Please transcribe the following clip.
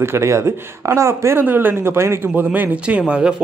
கிடையாது. ஆனால் பேருந்துகளில் நீங்கள் பயணிக்கும் போதுமே நிச்சயமாக.